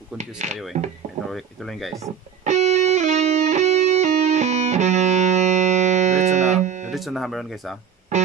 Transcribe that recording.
Confuse kayo eh. Ito lang guys. Diretso na hammer on guys ha.